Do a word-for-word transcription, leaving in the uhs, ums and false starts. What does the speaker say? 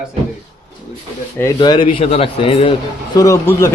এই ডয়ারে বিশ হাজার রাখছে। এই সৌরভ বুঝলো।